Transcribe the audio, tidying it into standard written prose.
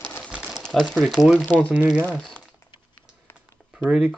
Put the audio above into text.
That's pretty cool. We've been pulling some new guys. Pretty